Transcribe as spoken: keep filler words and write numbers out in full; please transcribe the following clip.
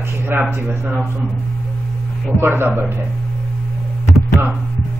अखी खराब थी वैसे आप सुनो, वो पढ़दा बैठे। हाँ।